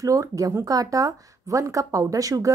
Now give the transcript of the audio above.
Floor गेहूं का आटा, 1 cup powder sugar.